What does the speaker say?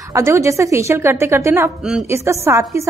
अब देखो जैसे फेशियल करते करते ना इसका साथ की।